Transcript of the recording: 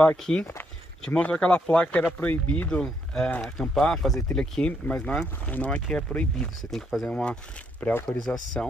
Aqui, te mostro aquela placa que era proibido acampar, fazer trilha aqui, mas não é que é proibido, você tem que fazer uma pré-autorização.